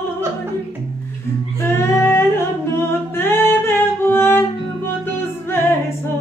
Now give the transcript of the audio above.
Pero no te devuelvo tus besos.